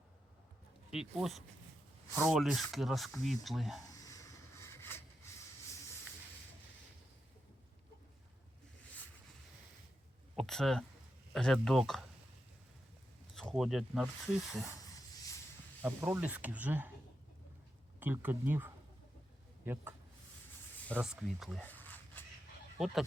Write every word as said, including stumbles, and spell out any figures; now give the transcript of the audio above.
І ось проліски розквітли. Оце рядок сходять нарциси, а проліски вже кілька днів як розквітли. Отак.